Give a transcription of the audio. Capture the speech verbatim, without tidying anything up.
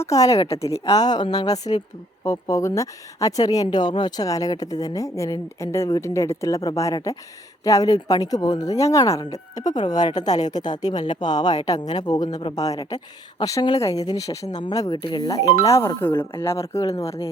കാലഘട്ടത്തിൽ, ആ ഒന്നാം ക്ലാസ്സിൽ പോകുന്ന ആ ചെറിയ എന്റെ ഓർമ്മ വെച്ച കാലഘട്ടത്തിൽ തന്നെ ഞാൻ എന്റെ വീട്ടിന്റെ അടുത്തുള്ള പ്രഭാകരേട്ടൻ രാവിലെ പണിക്ക് പോകുന്നത് ഞാൻ കാണാറുണ്ട്. അപ്പോൾ പ്രഭാകരേട്ടൻ തലയൊക്കെ താത്തി നല്ല പാവമായിട്ട് അങ്ങനെ പോകുന്ന പ്രഭാകരേട്ടൻ വർഷങ്ങൾ കഴിഞ്ഞതിന് ശേഷം നമ്മളെ വീട്ടിലുള്ള എല്ലാ വർക്കുകളും, എല്ലാ വർക്കുകളെന്ന് പറഞ്ഞു.